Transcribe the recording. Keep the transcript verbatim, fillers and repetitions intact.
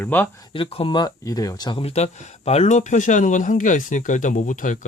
얼마? 일,이래요. 자, 그럼 일단 말로 표시하는 건 한계가 있으니까 일단 뭐부터 할까요?